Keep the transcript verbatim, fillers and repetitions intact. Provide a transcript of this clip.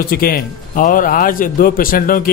चुके हैं और आज दो पेशेंटों की।